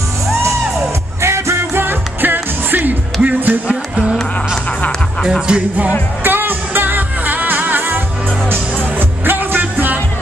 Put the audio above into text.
Everyone can see we're together as we walk on by. 'Cause we fly.